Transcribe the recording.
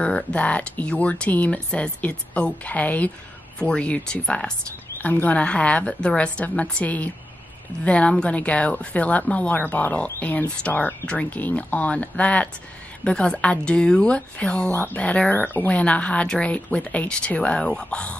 That your team says it's okay for you to fast. I'm gonna have the rest of my tea. Then I'm gonna go fill up my water bottle and start drinking on that, because I do feel a lot better when I hydrate with H2O. Oh,